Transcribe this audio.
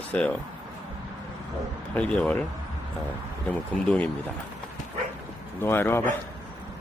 있어요. 8개월. 이름은 금동입니다. 금동아, 이리 와봐.